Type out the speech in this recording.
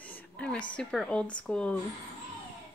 I'm a super old school.